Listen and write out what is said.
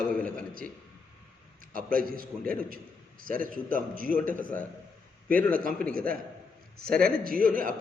50,000 కానించి అప్లై చేసుకోండి అని వచ్చింది. సరే చూద్దాం, జియో అంటే కదా పేరున్న కంపెనీ కదా, సరే అని జియోని.